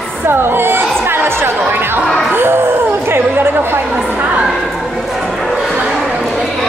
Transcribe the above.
So it's kind of a struggle right now. Okay, we gotta go find this hat.